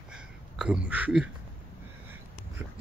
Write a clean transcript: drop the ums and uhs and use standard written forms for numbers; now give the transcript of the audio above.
Камыши.